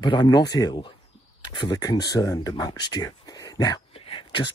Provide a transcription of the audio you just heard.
But I'm not ill, for the concerned amongst you. Now, just